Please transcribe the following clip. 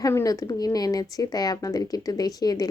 আমি নতুন কিনে এনেছি, তাই আপনাদেরকে একটু দেখিয়ে দিলাম।